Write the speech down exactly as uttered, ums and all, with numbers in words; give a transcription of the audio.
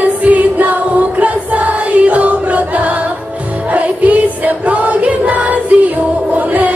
Світ наук, краса і доброта, хай пісня про гімназію у.